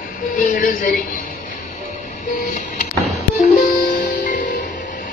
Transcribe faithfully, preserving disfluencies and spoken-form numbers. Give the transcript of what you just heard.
நீங்களும் சரி.